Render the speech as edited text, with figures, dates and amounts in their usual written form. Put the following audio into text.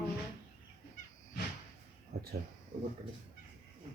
আচ্ছা।